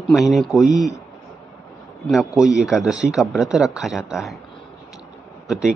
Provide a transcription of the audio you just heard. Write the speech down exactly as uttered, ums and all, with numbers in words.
महीने कोई न कोई एकादशी का व्रत रखा जाता है। प्रत्येक।